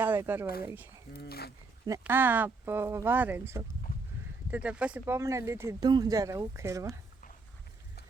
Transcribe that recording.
કાલે કરવા લાગી ને આ વારે સો તે પછી પમણે દીથી ધૂ જરા ઉખેરવા.